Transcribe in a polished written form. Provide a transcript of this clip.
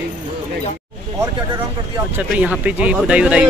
और क्या क्या काम कर दिया? अच्छा, तो यहाँ पे जी खुदाई वुदाई।